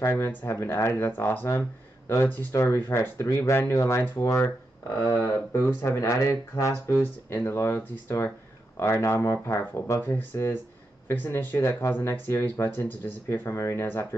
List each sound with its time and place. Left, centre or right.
0.0 s speech: left
3.7 s speech: left
5.8 s speech: left
10.0 s speech: left
11.5 s speech: left
13.3 s speech: left